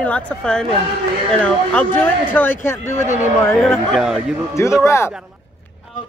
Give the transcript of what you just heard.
Lots of fun, and you know, I'll do it until I can't do it anymore. There you go. You do the rap.